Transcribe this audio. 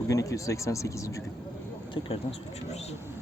Bugün 288. gün. Tekrardan su içiyoruz.